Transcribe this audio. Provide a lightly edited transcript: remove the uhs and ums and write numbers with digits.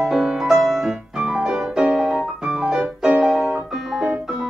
(no speech)